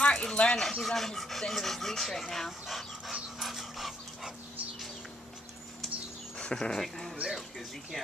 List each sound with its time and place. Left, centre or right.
0.0 s a sound: centre
0.7 s speech: centre
3.3 s dog: centre
6.3 s speech: centre